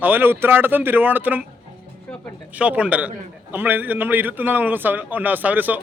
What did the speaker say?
അതുപോലെ ഉത്രാടത്തും തിരുവോണത്തിനും ഷോപ്പുണ്ട്. നമ്മൾ 24 സർവീസ്.